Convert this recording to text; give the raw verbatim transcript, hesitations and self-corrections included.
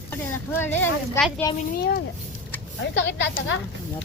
ગાજરી આમીન વી આવે. હવે તો કેટલા હતા?